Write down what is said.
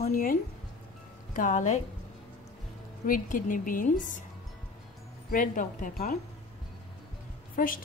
Onion, garlic, red kidney beans, red bell pepper, fresh.